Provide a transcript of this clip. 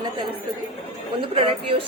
తెలుస్తుంది. ముందు product use.